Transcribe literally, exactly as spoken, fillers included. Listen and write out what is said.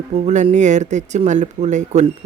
పువ్వులన్నీ ఏరి తెచ్చి మల్లె పువ్వులు అవి కొన్ని.